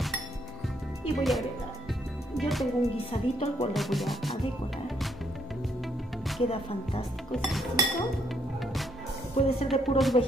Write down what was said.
Y voy a agregar. Yo tengo un guisadito al cual lo voy a decorar. Queda fantástico, exquisito. Puede ser de puros vegetales.